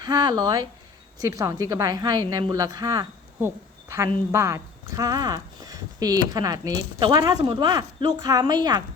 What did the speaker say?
512 GB ให้ในมูลค่า 6,000 บาทค่ะ ฟรีขนาดนี้ แต่ว่าถ้าสมมติว่าลูกค้าไม่อยาก